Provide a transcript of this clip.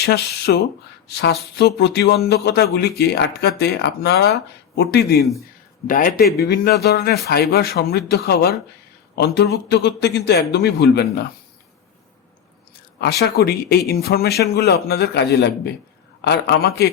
অবিশ্বাস্য স্বাস্থ্য প্রতিবন্ধকতাগুলিকে আটকাতে আপনারা প্রতিদিন ডায়েটে বিভিন্ন ধরনের ফাইবার সমৃদ্ধ খাবার অন্তর্ভুক্ত করতে কিন্তু একদমই ভুলবেন না। আশা করি এই ইনফরমেশনগুলো আপনাদের কাজে লাগবে। আর আমাকে।